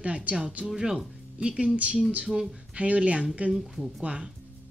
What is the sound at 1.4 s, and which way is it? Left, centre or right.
Speech, right.